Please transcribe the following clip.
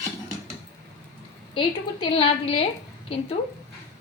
এইটুকু তেল না দিলে কিন্তু।